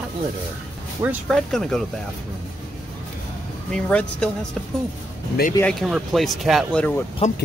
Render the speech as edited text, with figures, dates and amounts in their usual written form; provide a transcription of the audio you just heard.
Cat litter. Where's Red gonna go to the bathroom? I mean, Red still has to poop. Maybe I can replace cat litter with pumpkin.